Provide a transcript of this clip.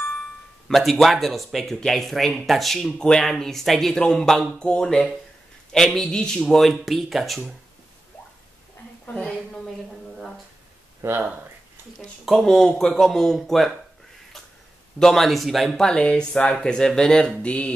Ma ti guardi allo specchio che hai 35 anni, stai dietro a un bancone e mi dici vuoi il Pikachu? Qual è il nome che l'hanno dato? Ah. Pikachu. Comunque, domani si va in palestra, anche se è venerdì.